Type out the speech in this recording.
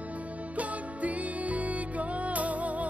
Contigo.